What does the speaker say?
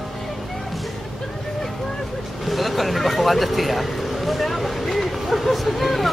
קודם כל אני בחורה דתייה.